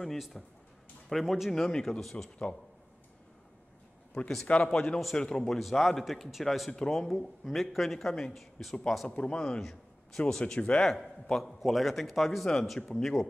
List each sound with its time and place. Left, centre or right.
0.3 s speech: centre
4.2 s speech: left; by 9.1 s centre
9.1 s speech: centre
10.4 s speech: left
10.8 s speech: centre